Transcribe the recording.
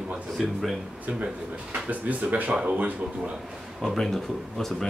Same brand. Same brand, same brand. This is the best shop I always go to lah. What brand the food? What's the brand?